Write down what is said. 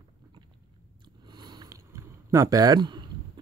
Not bad.